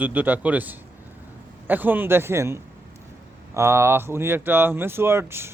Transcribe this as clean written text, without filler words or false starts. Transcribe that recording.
যুদ্ধটা করেছি। এখন দেখেন, উনি একটা মেচুয়ার্ড।